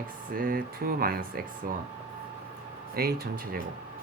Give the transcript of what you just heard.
x2 마이너스 x1의 전체 제곱.